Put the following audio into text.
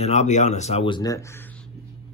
And I'll be honest, I was not.